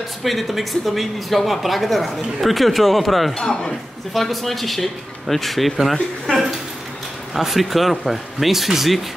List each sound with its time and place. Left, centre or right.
0.2 s speech: centre
3.3 s speech: centre
4.1 s speech: centre
7.3 s speech: centre